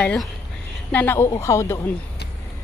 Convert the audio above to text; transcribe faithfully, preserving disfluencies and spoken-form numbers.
Na nauuhaw doon.